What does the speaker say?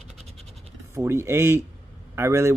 48. I really